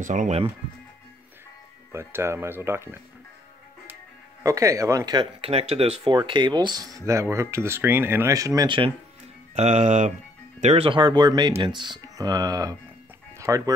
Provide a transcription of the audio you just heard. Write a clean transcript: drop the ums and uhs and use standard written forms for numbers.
This on a whim, but might as well document. Okay, I've unconnected those four cables that were hooked to the screen, and I should mention there is a hardware maintenance